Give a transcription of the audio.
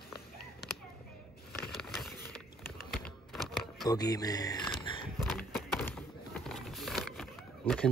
Boogeyman. Looking.